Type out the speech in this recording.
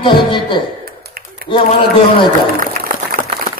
चाहे जीते, ये हमारा देखना चाहिए।